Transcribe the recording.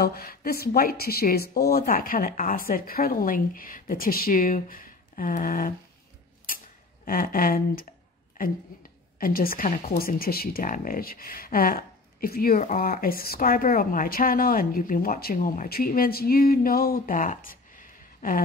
This white tissue is all that kind of acid curdling the tissue and just kind of causing tissue damage. If you are a subscriber of my channel and you've been watching all my treatments, you know that.